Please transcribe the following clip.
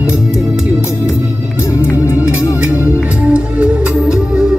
ഒറ്റയ്ക്കു.